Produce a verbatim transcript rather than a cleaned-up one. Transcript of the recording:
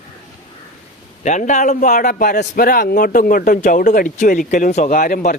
രണ്ടാളും പാടെ പരസ്പരം അങ്ങോട്ടും ഇങ്ങോട്ടും ചവിട് കടിച്ചു വലിക്കലും സ്വകാര്യം.